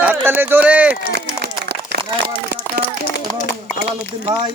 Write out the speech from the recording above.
হাততালি জোরে। এবং আলালউদ্দিন ভাই।